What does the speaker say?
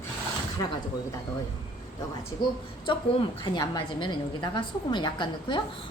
갈아가지고 여기다 넣어요. 넣어가지고 조금 간이 안 맞으면 여기다가 소금을 약간 넣고요.